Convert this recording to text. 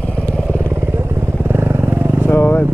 So